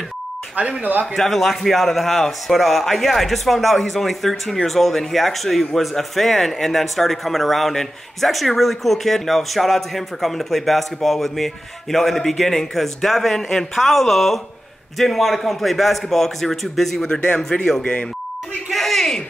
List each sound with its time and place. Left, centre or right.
0.6 s speech: right
1.1 s a man's voice: centre
17.1 s speech: centre
18.7 s a sound: centre